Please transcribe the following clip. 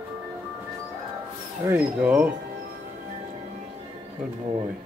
There you go. Good boy.